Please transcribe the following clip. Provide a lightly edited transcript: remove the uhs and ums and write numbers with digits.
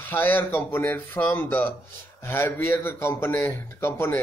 Higher component from the heavier component.